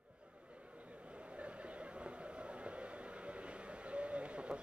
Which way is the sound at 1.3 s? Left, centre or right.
Right.